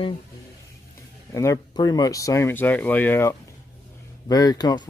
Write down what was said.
And they're pretty much same exact layout. Very comfortable.